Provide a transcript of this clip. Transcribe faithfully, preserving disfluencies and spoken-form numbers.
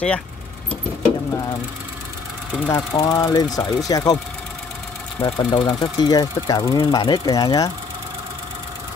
Xe xem là chúng ta có lên sở hữu xe không. Về phần đầu dàn chassis đây, tất cả cũng nguyên bản hết cả nhà nhá.